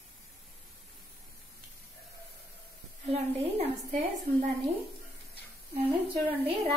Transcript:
Hello అండి, నమస్తే. సుందాని నేను చూడండి.